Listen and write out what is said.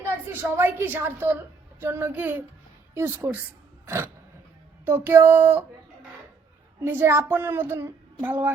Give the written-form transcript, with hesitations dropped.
রাখছি সবাই কি স্বার্থর জন্য কি ইউজ করছে, তো কেউ নিজের আপনের মতন ভালোবাসে।